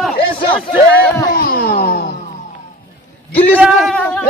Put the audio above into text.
Eessa? Gillis.